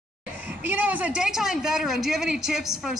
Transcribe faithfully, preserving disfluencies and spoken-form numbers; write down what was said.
You know, as a daytime veteran, do you have any tips for